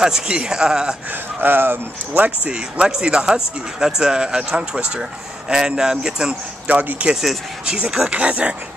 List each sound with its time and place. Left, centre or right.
0.0 s speech: centre
1.4 s speech: right
2.4 s speech: centre
6.7 s speech: right
7.6 s speech: centre
8.1 s speech: right